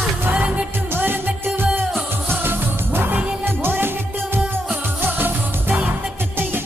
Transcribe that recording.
ஓரங்கட்டு ஓரங்கட்டுவோம், மூட்டையெல்லாம் ஓரங்கட்டுவோம். தையத்தக்க.